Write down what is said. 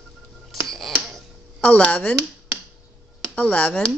10, 11, 11.